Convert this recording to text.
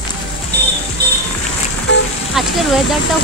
আজকের ওয়েদারটাও।